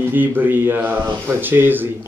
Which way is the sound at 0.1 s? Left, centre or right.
Right.